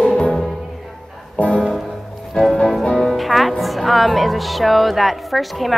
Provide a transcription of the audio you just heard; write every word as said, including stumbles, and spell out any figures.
Hats um, is a show that first came out.